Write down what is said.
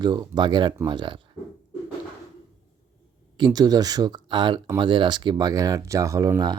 বাগেরহাট মাজার। কিন্তু দর্শক, আর আমাদের আজকে বাগেরহাট যাওয়া হলো না।